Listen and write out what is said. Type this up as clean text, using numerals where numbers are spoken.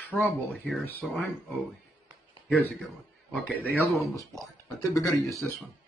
Trouble here, so oh, here's a good one. Okay, the other one was blocked, but we're going to use this one.